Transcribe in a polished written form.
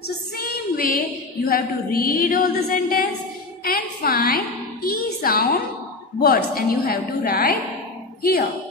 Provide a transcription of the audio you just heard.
So same way you have to read all the sentence and find E sound words and you have to write here.